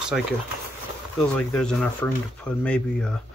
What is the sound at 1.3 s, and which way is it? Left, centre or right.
Speech, centre.